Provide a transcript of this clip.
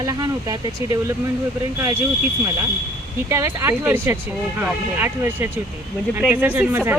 लहान होता, त्याची डेव्हलपमेंट होईपर्यंत काळजी होतीच मला. ही त्यावेळेस 8 वर्षाची होती. हा, ही 8 वर्षाची होती म्हणजे आणि त्याचा जन्म झाला.